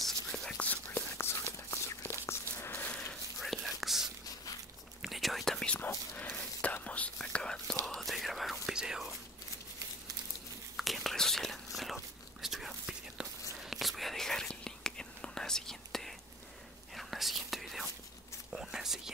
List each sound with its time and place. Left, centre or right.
0.0 s whispering: centre
0.9 s a sound: left
3.3 s whispering: centre
6.1 s whispering: left; by 9.1 s centre
10.8 s whispering: centre